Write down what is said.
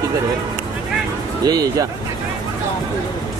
किधर है? यही है क्या?